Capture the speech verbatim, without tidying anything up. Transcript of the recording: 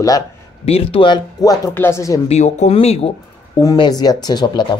Virtual, cuatro clases en vivo conmigo, un mes de acceso a plataforma.